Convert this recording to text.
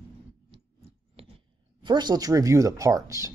First, let's review the parts.